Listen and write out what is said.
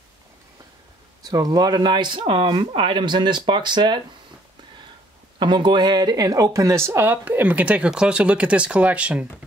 So a lot of nice items in this box set. I'm going to go ahead and open this up and we can take a closer look at this collection.